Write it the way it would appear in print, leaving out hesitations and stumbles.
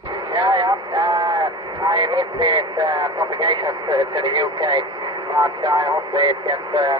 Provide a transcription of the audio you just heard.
Yeah. I missed his propagation to the UK, but I hope it gets.